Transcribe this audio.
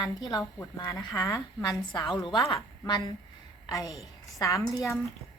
มันที่เราขุดมานะคะ มันเสาหรือว่ามัน ไอสามเหลี่ยม